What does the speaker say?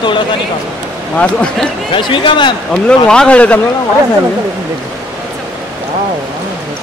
थोड़ा सा निकालो। रश्मिका मैम। हम लोग वहाँ खड़े थे, हम लोग वहाँ।